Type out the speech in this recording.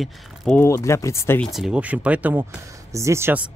для представителей. В общем, поэтому здесь сейчас.